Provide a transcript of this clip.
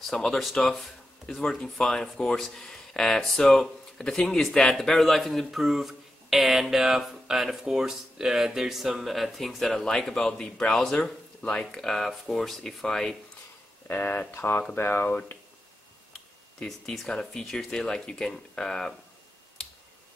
Some other stuff is working fine, of course. So the thing is that the battery life is improved, and of course there's some things that I like about the browser. Like of course, if I talk about these kind of features there, like you can